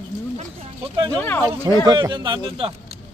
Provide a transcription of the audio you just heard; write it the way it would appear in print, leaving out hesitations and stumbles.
소땅 여기 해야 된다, 안 된다.